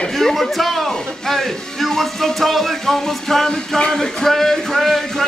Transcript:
You were tall, hey, you were so tall, it almost kinda cray, cray, cray.